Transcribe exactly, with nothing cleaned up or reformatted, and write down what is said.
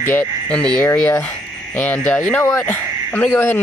Get in the area. And uh, you know what? I'm gonna go ahead and